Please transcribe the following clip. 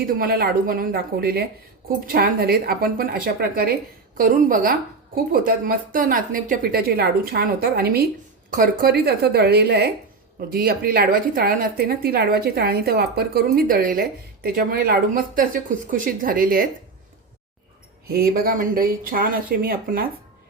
तुम्हाला लाडू बनवून दाखवलेले आहे, खूप छान झालेत. आपण पण अशा प्रकारे करून बघा, खूप होतात मस्त. नाचणीच्या पिठाचे लाडू छान होतात. आणि मी खरखरीत असं दळलेलं आहे. जी आपली लाडवाची चाळण असते ना, ती लाडवाची चाळणीचा वापर करून मी दळलेलं आहे, त्याच्यामुळे लाडू मस्त असे खुसखुशीत झालेले आहेत. हे बघा मंडळी, छान असे मी आपणास.